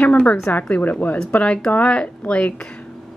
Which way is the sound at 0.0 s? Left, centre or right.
Left.